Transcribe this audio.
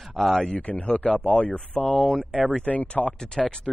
You can hook up all your phone, everything, talk to text through.